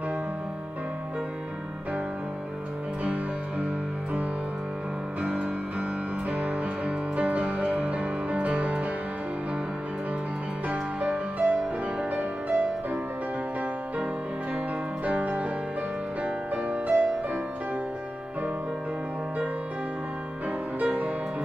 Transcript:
(no speech)